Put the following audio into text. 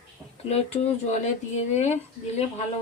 এগুলো একটু জলে দিয়ে দিলে ভালো।